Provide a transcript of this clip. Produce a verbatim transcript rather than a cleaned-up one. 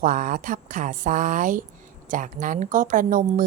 วาทับขาซ้าย จากนั้นก็ประนมมือ